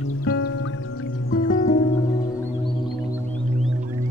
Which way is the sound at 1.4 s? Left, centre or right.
Left.